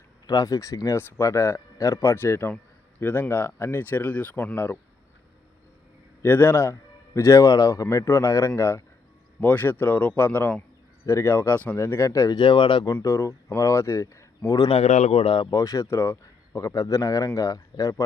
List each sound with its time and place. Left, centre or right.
0.3 s a man's voice: left
6.2 s a man's voice: left
9.4 s speech: left
11.0 s speech: left
11.8 s a man's voice: left
12.3 s speech: left
13.1 s a man's voice: left